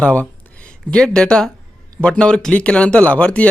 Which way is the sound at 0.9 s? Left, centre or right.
Centre.